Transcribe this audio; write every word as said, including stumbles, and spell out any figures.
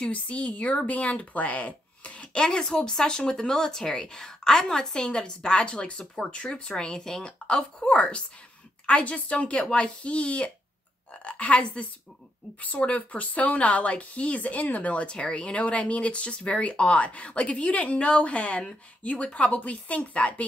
To see your band play. And his whole obsession with the military. I'm not saying that it's bad to like support troops or anything. Of course. I just don't get why he has this sort of persona like he's in the military. You know what I mean? It's just very odd. Like if you didn't know him, you would probably think that.